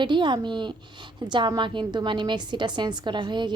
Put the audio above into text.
আমি জামা কিন্তু মানে মেক্সিটা চেঞ্জ করা হয়ে।